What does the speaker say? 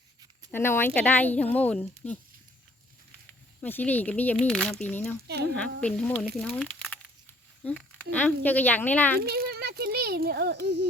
น้อยก็ได้ทั้งหมดนี่ มาชิลีกับบี้ยามีเนาะปีนี้เนาะหาเป็นทั้งหมดนะพี่น้อง อ่ะเจอกันอย่างนี้ล่ะ มีมาชิลี่มีเอออือ